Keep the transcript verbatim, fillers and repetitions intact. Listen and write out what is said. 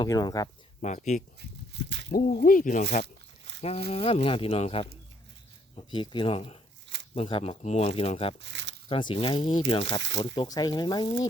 พี่น้องครับหมากพริก บู๊ยพี่น้องครับ งามงามพี่น้องครับ หมากพริกพี่น้อง เบิ่งครับหมากม่วงพี่น้องครับกำลังสีไงพี่น้องครับฝนตกใส่ไหมไหม